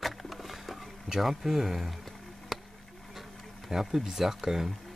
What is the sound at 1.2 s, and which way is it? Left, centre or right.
Speech, centre.